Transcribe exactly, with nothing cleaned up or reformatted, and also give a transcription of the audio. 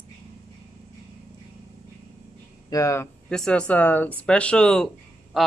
Yeah, this is a special.